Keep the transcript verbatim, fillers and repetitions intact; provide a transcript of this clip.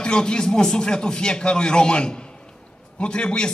Patriotismul în sufletul fiecărui român. Nu trebuie.